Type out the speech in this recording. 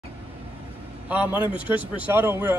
Hi, my name is Christopher Sato, and we are